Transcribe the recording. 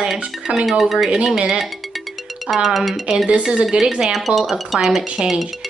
Avalanche coming over any minute. And this is a good example of climate change.